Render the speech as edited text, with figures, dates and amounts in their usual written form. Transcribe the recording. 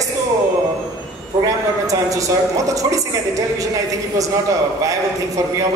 यस्तो प्रोग्राम गर्न चाहन्छु सर। म त छोडिसकेको थिएँ television. I think it was not a viable thing for me. अब।